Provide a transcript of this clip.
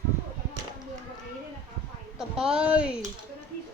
ต่อไป